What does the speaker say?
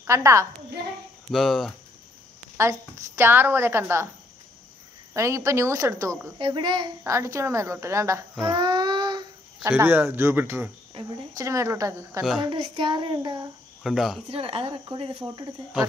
കണ്ടാ? ആ സ്റ്റാർ പോലെ കണ്ടാ? വേണമെങ്കിൽ ഇപ്പൊ ന്യൂസ് എടുത്ത് നോക്ക്. എവിടെ? അടിച്ചോണ്ട് മേലോട്ട് കണ്ടാ? ശരിയാ, ജൂപ്പിറ്റർ. എവിടെ? ഇച്ചിരി മേലോട്ടാക്ക്. കണ്ടാ? സ്റ്റാർ കണ്ടാ? കണ്ടാ? അത് റെക്കോർഡ് ചെയ്ത് ഫോട്ടോ എടുത്ത്.